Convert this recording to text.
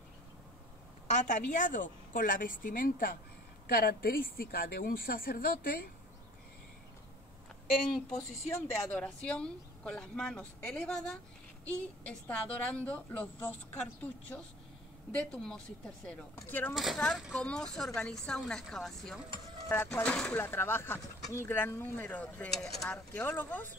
Ataviado con la vestimenta característica de un sacerdote, en posición de adoración, con las manos elevadas, y está adorando los dos cartuchos de Tutmosis III. Quiero mostrar cómo se organiza una excavación. La cuadrícula trabaja un gran número de arqueólogos.